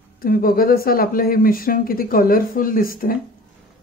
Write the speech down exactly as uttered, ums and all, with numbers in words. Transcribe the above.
तुम्ही बघत असाल आपलं हे मिश्रण किती कलरफुल दिसतंय.